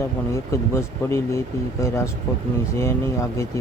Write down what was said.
પણ એક જ બસ પડેલી હતી, એ કંઈ રાજકોટની છે નહીં. આગેથી.